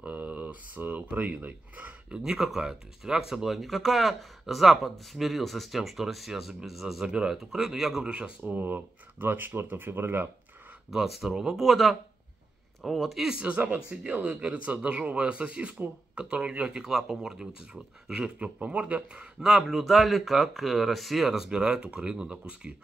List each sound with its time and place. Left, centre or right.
0.0 s speech: right
2.0 s speech: centre
8.0 s speech: right
10.9 s speech: centre
13.4 s speech: right
16.8 s speech: centre
18.4 s speech: right
19.4 s speech: centre